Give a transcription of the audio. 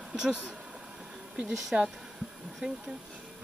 Джус 50 шенкель.